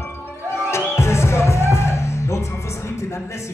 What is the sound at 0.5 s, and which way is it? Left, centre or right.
Music, left.